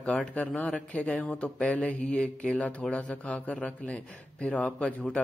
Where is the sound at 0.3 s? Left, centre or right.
Left.